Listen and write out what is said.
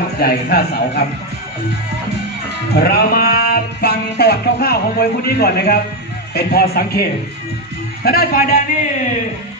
ใหญ่ท่าเสาครับ เรามาฟังประวัติคร่าวๆของมวยคู่นี้ก่อนนะครับ เป็นพอสังเขป ทางด้านฝ่ายแดงนี่